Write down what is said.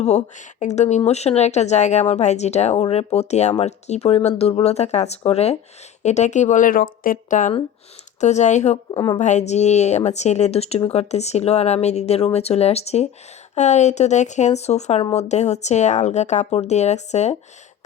একদম ইমোশনাল একটা জায়গা আমার ভাইজিটা। ওর প্রতি আমার কি পরিমাণ দুর্বলতা কাজ করে, এটাকেই বলে রক্তের টান। তো যাই হোক, আমার ভাইজি আমার ছেলে দুষ্টুমি করতেছিল আর আমি এদিক দিয়ে রুমে চলে আসছি। আর এই তো দেখেন সোফার মধ্যে হচ্ছে আলগা কাপড় দিয়ে রাখছে।